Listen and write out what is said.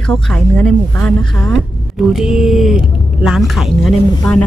เขาขายเนื้อในหมู่บ้านนะคะ ดูที่ร้านขายเนื้อในหมู่บ้านนะ